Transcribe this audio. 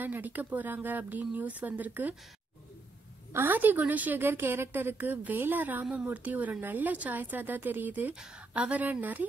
நடிக்க போறாங்க அப்படின்னு நியூஸ் வந்திருக்கு. ஆதி குணசேகர் கேரக்டருக்கு வேலா ராமமூர்த்தி ஒரு நல்ல சாய்ஸா தான் தெரியுது. அவரை நிறைய